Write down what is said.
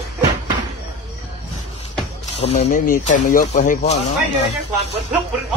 ทำไมไม่มีใครมายกไปให้พ่อเนาะ